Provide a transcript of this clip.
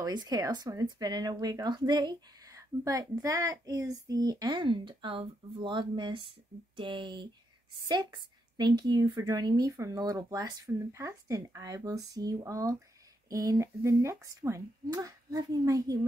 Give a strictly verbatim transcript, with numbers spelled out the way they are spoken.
Always chaos when it's been in a wig all day. But that is the end of Vlogmas day six. Thank you for joining me from the little blast from the past, and I will see you all in the next one. Mwah! Love you, my human.